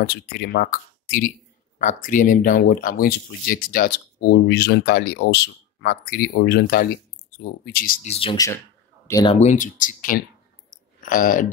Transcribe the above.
2, 3, mark 3, mark 3 mm downward. I'm going to project that horizontally also, mark 3 horizontally, so which is this junction. Then I'm going to thicken.